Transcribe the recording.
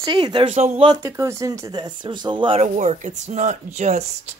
See, there's a lot that goes into this. There's a lot of work. It's not just